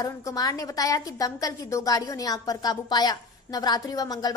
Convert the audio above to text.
अरुण कुमार ने बताया कि दमकल की 2 गाड़ियों ने आग पर काबू पाया। नवरात्रि व मंगलवार।